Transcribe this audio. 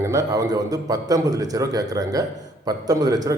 அவங்க வந்து 19 லட்ச ரூபா கேட்குறாங்க. 19 லட்ச ரூபா.